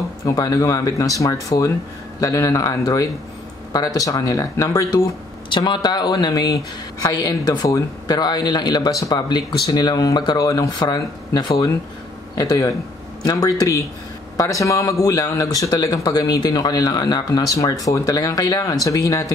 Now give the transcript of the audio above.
Kung paano gumamit ng smartphone, lalo na ng Android, para to sa kanila. Number 2, sa mga tao na may high-end na phone, pero ayaw nilang ilabas sa public, gusto nilang magkaroon ng front na phone, ito yon. Number 3, para sa mga magulang na gusto talagang pagamitin yung kanilang anak ng smartphone, talagang kailangan, sabihin natin.